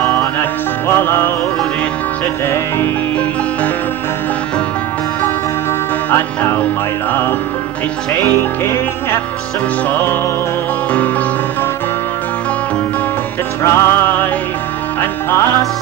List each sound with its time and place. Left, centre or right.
0.0 s music: left
6.0 s music: left
13.6 s music: left